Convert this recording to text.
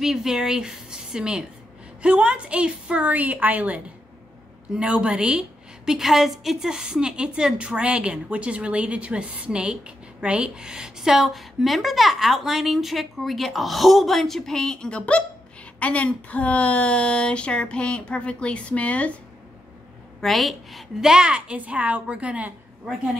Be very smooth. Who wants a furry eyelid? Nobody, because it's a snake, it's a dragon, which is related to a snake, right? So remember that outlining trick where we get a whole bunch of paint and go boop, and then push our paint perfectly smooth, right? That is how we're gonna